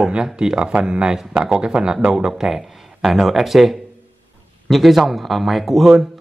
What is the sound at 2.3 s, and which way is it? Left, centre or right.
Speech, centre.